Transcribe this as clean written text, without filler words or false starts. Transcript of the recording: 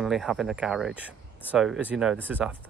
Finally having a garage. So as you know, this is after